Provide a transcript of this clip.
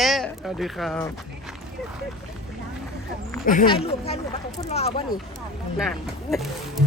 สวัสดีครับ ถ่ายรูปถ่ายรูปมาของคนรอเอาบ่นี่ นั่น